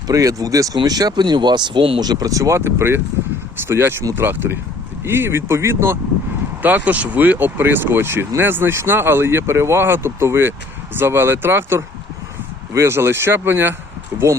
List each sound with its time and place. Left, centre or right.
0.1 s speech: right
6.6 s speech: right